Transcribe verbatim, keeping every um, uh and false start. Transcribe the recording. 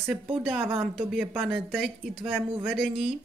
Se poddávám tobě, Pane, teď i tvému vedení.